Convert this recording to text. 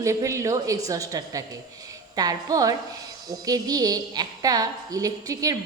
তুলে ফেললো এক্সস্টারটাকে। তারপর ওকে দিয়ে একটা ইলেকট্রিকের।